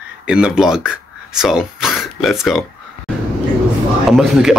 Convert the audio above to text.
in the vlog. So let's go. I'm working to get